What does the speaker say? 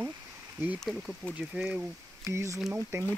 E pelo que eu pude ver, o piso não tem muito.